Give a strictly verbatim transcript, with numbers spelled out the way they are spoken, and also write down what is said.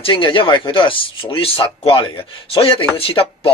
蒸嘅，因為佢都係屬於實瓜嚟嘅，所以一定要切得薄。